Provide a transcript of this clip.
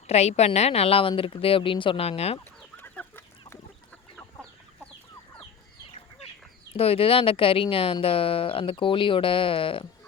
Try பண்ணேன், நல்லா வந்திருக்குது அப்படின்னு சொன்னாங்க. இதோ இதுதான் அந்த கறிங்க, அந்த அந்த கோழியோட.